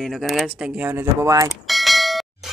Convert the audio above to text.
ఓకేనా guys, thank you, have bye.